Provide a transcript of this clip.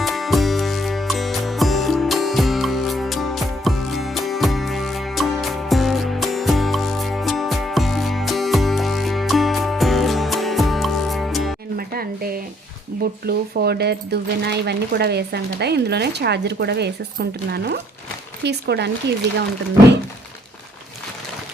అనమాట. అంటే బుట్లు, పౌడర్, దువ్వెన ఇవన్నీ కూడా వేసాం కదా, ఇందులోనే ఛార్జర్ కూడా వేసేసుకుంటున్నాను, తీసుకోవడానికి ఈజీగా ఉంటుంది.